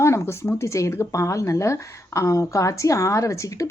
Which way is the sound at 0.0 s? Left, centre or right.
Left.